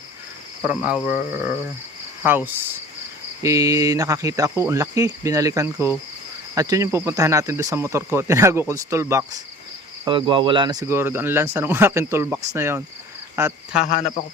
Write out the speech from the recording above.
From our house. Eh, nakakita ako, ang laki, binalikan ko. At yun yung pupuntahan natin doon sa motor ko. Tinago ko sa toolbox. Wala na siguro doon. Ang lansa ng aking toolbox na yon. At hahanap ako.